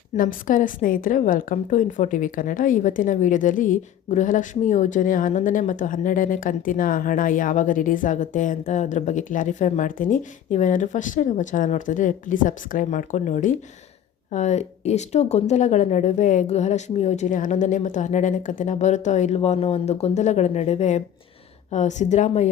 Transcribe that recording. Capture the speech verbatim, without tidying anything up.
ನಮಸ್ಕಾರ ಸ್ನೇಹಿತರೆ, welcome to Info T V Kannada. ಇವತ್ತಿನ ವಿಡಿಯೋದಲ್ಲಿ ಗೃಹಲಕ್ಷ್ಮಿ ಯೋಜನೆ ಹನ್ನೊಂದನೇ ಮತ್ತು ಹನ್ನೆರಡನೇ ಕಂತಿನ ಹಣ ಯಾವಾಗ ರಿಲೀಸ್ ಆಗುತ್ತೆ ಅಂತ ಅದ್ರ ಬಗ್ಗೆ ಕ್ಲಾರಿಫೈ ಮಾಡ್ತೀನಿ. ನೀವೇನಾದರೂ ಫಸ್ಟ್ ನಮ್ಮ ಚಾನಲ್ ನೋಡ್ತಿದ್ರೆ ಪ್ಲೀಸ್ ಸಬ್ಸ್ಕ್ರೈಬ್ ಮಾಡ್ಕೊಂಡು ನೋಡಿ. ಎಷ್ಟೋ ಗೊಂದಲಗಳ ನಡುವೆ ಗೃಹಲಕ್ಷ್ಮಿ ಯೋಜನೆ ಹನ್ನೊಂದನೇ ಮತ್ತು ಹನ್ನೆರಡನೇ ಕಂತಿನ ಬರುತ್ತೋ ಇಲ್ವೋ ಅನ್ನೋ ಒಂದು ಗೊಂದಲಗಳ ನಡುವೆ ಸಿದ್ದರಾಮಯ್ಯ.